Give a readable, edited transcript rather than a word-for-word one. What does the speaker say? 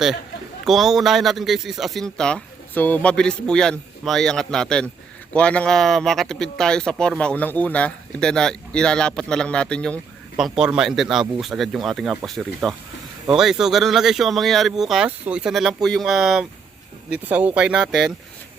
Kung ang uunahin natin guys is asinta, so mabilis po yan, maiangat natin. Kuha nang makatipid tayo sa forma unang-una, and then ilalapat na lang natin yung pangporma and then buhos agad yung ating pasyo rito. Okay, so ganun lang guys yung mangyayari bukas. So isa na lang po yung dito sa hukay natin.